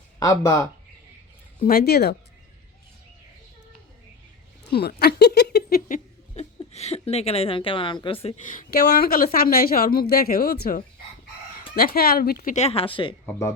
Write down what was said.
আব্বা। মাই দিয়ে দাও। দেখে নাই কেমন অন করছি, কেমন অন করলে সামনে এসে ওর মুখ দেখে, বুঝছো? দেখে আর বিটপিটে হাসে। আব্বা।